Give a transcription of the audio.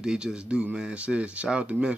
They just do, man. Seriously. Shout out to Memphis.